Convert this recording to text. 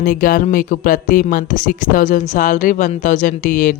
దానికి గాను మీకు ప్రతి month 6,000 salary, 1,000 TA.